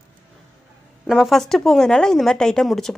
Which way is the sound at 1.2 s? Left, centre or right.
Centre.